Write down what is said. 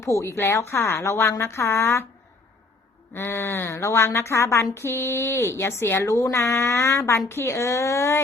ผุอีกแล้วค่ะ ระวังนะคะ ระวังนะคะ บันขี้อย่าเสียรู้นะ บันขี้เอ้ย